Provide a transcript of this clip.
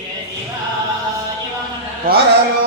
பரலோ.